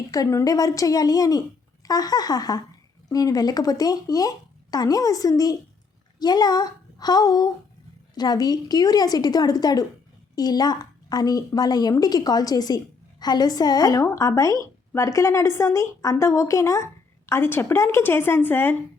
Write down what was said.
ఇక్కడ నుండే వర్క్ చేయాలి అని. ఆహాహాహా, నేను వెళ్ళకపోతే ఏ తనే వస్తుంది. ఎలా? How? Ravi క్యూరియాసిటీతో అడుగుతాడు. ఇలా అని వాళ్ళ ఎండికి కాల్ చేసి, hello sir. Hello Abhay, work ఎలా నడుస్తుంది? అంతా ఓకేనా? అది చెప్పడానికి చేశాను సార్.